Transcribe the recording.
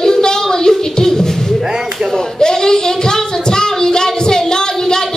You know what you can do. Thank you, Lord. It comes a time you got to say, Lord, you got to.